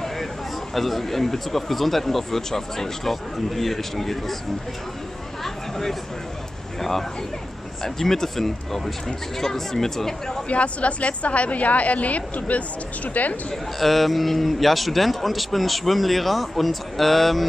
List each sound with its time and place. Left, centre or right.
0.7 s a man's voice: centre
5.4 s a sound: centre
6.8 s speech: centre
10.5 s a woman's voice: left
13.7 s a man's voice: centre